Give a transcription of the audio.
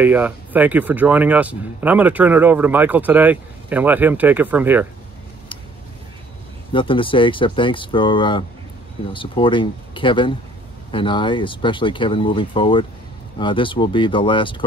Thank you for joining us. And I'm going to turn it over to Michael today and let him take it from here. Nothing to say except thanks for supporting Kevin and I, especially Kevin moving forward. This will be the last.